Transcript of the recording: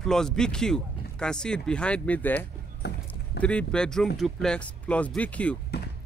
Plus BQ. You can see it behind me there. 3-bedroom duplex plus BQ.